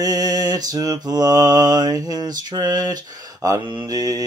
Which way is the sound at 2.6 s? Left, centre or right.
Right.